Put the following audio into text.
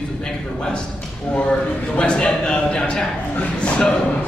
Vancouver West or the west end of downtown. So.